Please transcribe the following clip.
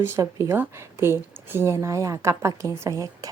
ဆိုပြီးတော့ဒီရင်ရနာရကပတ်ကင်းဆိုရင်။